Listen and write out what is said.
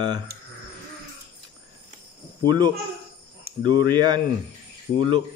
Pulut durian pulut.